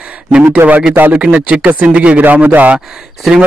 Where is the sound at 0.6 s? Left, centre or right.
Right.